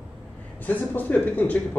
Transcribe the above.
I sad se postavlja pitanje, čekaj, pa